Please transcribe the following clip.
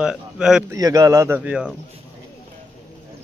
میں ایہا ڳالھ آہدا پیا۔